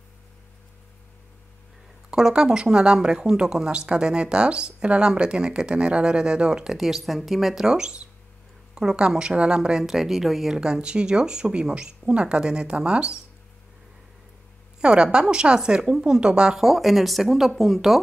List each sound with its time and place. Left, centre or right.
2.0 s speech: centre
10.6 s speech: centre
14.8 s speech: centre
16.6 s speech: centre